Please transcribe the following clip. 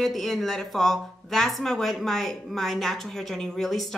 At the end, let it fall. That's my natural hair journey really started.